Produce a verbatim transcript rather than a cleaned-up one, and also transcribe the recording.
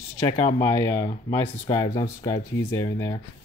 Check out my, uh, my subscribes. I'm subscribed to he's there and there.